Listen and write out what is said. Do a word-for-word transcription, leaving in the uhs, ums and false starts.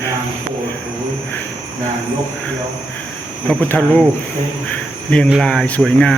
พระพุทธรูป เรียงรายสวยงาม